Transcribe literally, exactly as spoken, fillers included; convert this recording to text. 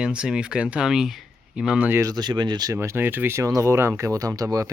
Wkrętami i mam nadzieję, że to się będzie trzymać. No i oczywiście mam nową ramkę, bo tamta była.